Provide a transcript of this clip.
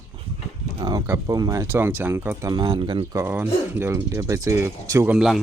เอาครับผมมาช่องฉังก็ทำงานกันก่อนเดี๋ยวไปซื้อชูกำลัง